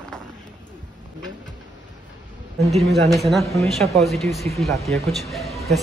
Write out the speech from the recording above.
मंदिर में जाने से ना हमेशा पॉजिटिव सी फील आती है कुछ। जैसे।